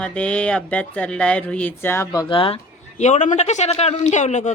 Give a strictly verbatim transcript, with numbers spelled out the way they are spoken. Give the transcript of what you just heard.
मध्ये अभ्यास चाललाय रुहीचा. बघा, एवढं मोठं कशाला काढून ठेवलं ग?